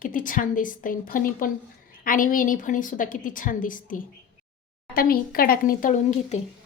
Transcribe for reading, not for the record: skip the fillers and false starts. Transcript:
किती छान दिसतंय फणी पण आणि वेणी फणीसुद्धा किती छान दिसते. आता मी कडाकणी तळून घेते.